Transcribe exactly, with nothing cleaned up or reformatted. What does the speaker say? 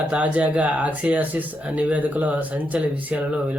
తాజాగా ఆక్సియాసిస్ నివేదికలో సంచలన విషయాలు.